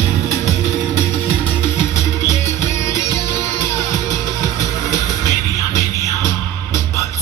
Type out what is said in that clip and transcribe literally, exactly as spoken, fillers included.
(no speech)